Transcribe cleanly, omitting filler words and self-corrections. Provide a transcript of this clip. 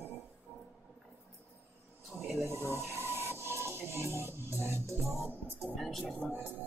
Tommy Alejandro. And I'm sure.